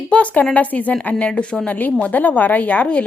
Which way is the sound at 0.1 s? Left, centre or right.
Left.